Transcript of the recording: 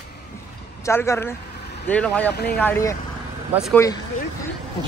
चालू कर ले, देख लो भाई अपनी गाड़ी है बस कोई।